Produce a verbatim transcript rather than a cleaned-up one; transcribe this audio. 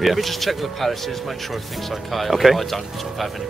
Let me just check with the palaces, make sure everything's okay. Okay. I don't sort of have any.